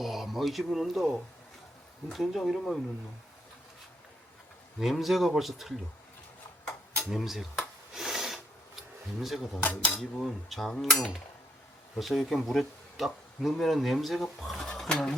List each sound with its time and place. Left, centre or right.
0.0 s speech: centre
4.8 s speech: centre
7.1 s speech: centre
7.9 s a sound: centre
9.2 s speech: centre
9.6 s speech: centre
10.0 s speech: centre
14.7 s speech: centre